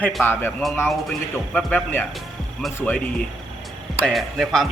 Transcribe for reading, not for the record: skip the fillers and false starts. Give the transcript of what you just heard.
ให้ป่าแบบเงาๆเป็นกระจกแวบๆเนี่ยมันสวยดี แต่ในความ